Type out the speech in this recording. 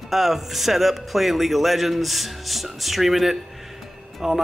I've set up playing League of Legends, streaming it all.